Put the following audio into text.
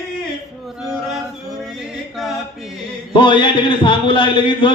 सुरासुरी कापी. हो, या ठिकाणी सांगू लागले की जर.